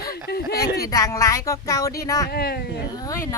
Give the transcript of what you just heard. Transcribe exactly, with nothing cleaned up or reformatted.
แม่สิดังหลายก็เก่าดิเนาะ เออ เอ้ย